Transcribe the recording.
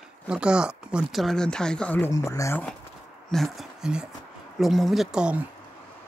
แล้วก็บนจระเรือนไทยก็เอาลงหมดแล้ว นะฮะอันนี้ ลงมามันจะกอง